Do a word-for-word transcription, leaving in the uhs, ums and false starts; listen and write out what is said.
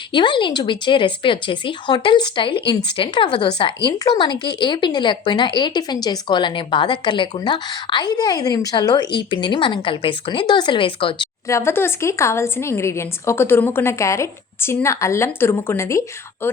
ఇవాళ నేను చూపించే రెసిపీ వచ్చేసి hotel style instant rava dosa. ఇంట్లో మనకి ఏ పిండి లేకపోయినా ఏ టిఫిన్ చేసుకోవాలనే బాధ అక్కర్లేకుండా ఐదే ఐదు నిమిషాల్లో ఈ పిండిని మనం కలిపేసుకుని దోశలు వేసుకోవచ్చు. రవ్వ దోశకి కావాల్సిన ఇంగ్రీడియంట్స్: ఒక తురుముకున్న క్యారెట్, చిన్న అల్లం తురుముకున్నది.